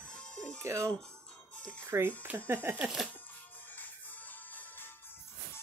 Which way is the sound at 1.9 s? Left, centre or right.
Right.